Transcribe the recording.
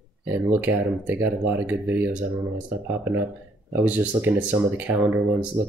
and look at them. They got a lot of good videos. I don't know, it's not popping up. I was just looking at some of the calendar ones. Look.